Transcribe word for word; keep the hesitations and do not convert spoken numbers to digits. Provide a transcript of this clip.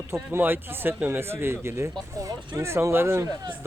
Topluma ait hissetmemesiyle ilgili, insanların.